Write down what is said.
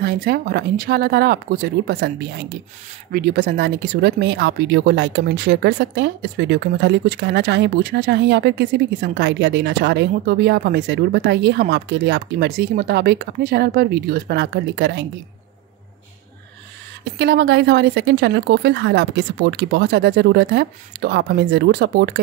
Designs हैं और इंशाअल्लाह ताला आपको ज़रूर पसंद भी आएंगे। वीडियो पसंद आने की सूरत में आप वीडियो को like, comment, share कर सकते हैं। इस वीडियो के मुतालिक कुछ कहना चाहें, पूछना चाहें या फिर किसी भी किस्म का आइडिया देना चाह रहे हों तो भी आप हमें ज़रूर बताइए। हम आपके लिए आपकी मर्ज़ी के मुताबिक अपने चैनल पर वीडियोस बनाकर लेकर आएंगे। इसके अलावा गाइज़ हमारे सेकंड चैनल को फ़िलहाल आपके सपोर्ट की बहुत ज़्यादा ज़रूरत है, तो आप हमें ज़रूर सपोर्ट करें।